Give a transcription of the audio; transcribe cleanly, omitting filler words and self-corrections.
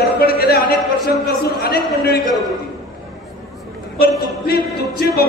धडपड गेल्या अनेक वर्षांपासून अनेक मंडळी करत होती, पण तुमची.